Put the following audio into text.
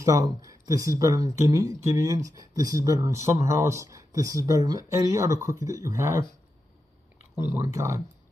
Down. This is better than Gideon's. This is better than Summerhouse. This is better than any other cookie that you have. Oh my God.